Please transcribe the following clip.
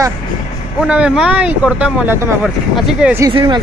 Una vez más y cortamos la toma de fuerza. Así que sin subirme al